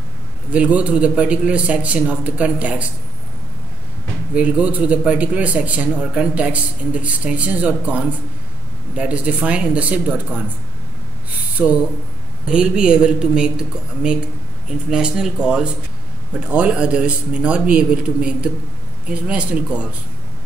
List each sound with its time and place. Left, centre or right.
0.5 s speech: centre
4.3 s speech: centre
11.5 s a man's voice: right